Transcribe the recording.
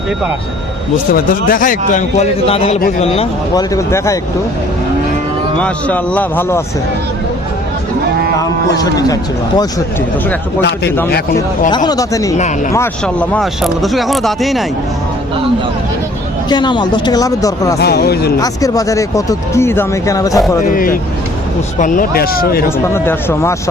বুঝতে পারছি। দর্শক, দেখাই একটু, আমি কোয়ালিটি না দেখালে বুঝবেন না। কোয়ালিটি দেখাই একটু। মাশাআল্লাহ, ভালো আছে। দাম 65 চাচ্ছি ভাই। 65। দর্শক, 165 দাম। এখনো। এখনো দাঁতে নেই? না, না। মাশাআল্লাহ মাশাআল্লাহ। দর্শক, এখনো দাঁতেই নাই। কেনা মাল 10 টাকা লাভের দরকার আছে। হ্যাঁ, ওই জন্য। আজকের বাজারে কত কি দামে কেনা বেচা করা যাবে? এই 55, 150 এরকম। 55, 150। মাশাআল্লাহ।